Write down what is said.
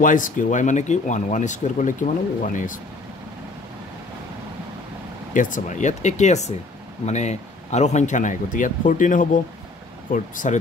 Y square, Y মানে কি? One. One square কৰিলে কিমান হ'ব? ওৱান। ইয়াত চাবা, ইয়াত একেই আছে, মানে আৰু সংখ্যা নাই, গতিকে ইয়াত 14 হ'ব। চাৰি।